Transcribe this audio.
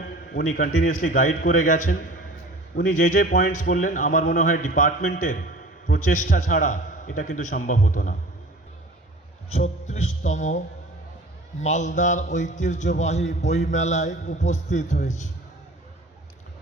উনি continuously guide করে গেছেন। উনি যে যে পয়েন্টস বললেন, আমার মনে হয় ডিপার্টমেন্টের প্রচেষ্টা ছাড়া এটা কিন্তু সম্ভব হতো না। 36তম মালদার ঐতিহ্যবাহী বইমেলায় উপস্থিত হয়েছি।